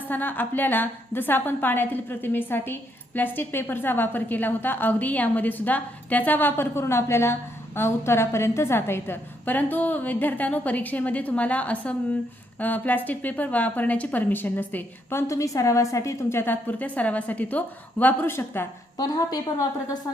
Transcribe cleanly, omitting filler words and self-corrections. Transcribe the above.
असताना आपल्याला जसं आपण पाण्यातील प्रतिमेसाठी प्लॅस्टिक पेपरचा वापर केला होता, अगदी यामध्ये सुद्धा त्याचा वापर करून आपल्याला उत्तरापर्यंत जाता येतं. परंतु विद्यार्थ्यांनो, परीक्षेमध्ये तुम्हाला असं प्लास्टिक पेपर वापरण्याची परमिशन नसते, पण तुम्ही सरावासाठी, तुमच्या तात्पुरत्या सरावासाठी तो वापरू शकता. पण हा पेपर वापरत असताना.